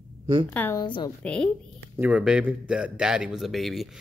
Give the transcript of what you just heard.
I was a baby. You were a baby? Daddy was a baby.